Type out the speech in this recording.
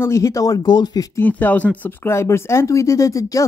Hit our goal, 15,000 subscribers, and we did it just